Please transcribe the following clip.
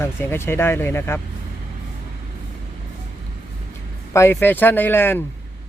เสียงก็ใช้ได้เลยนะครับ ไปแฟชั่นไอแลนด์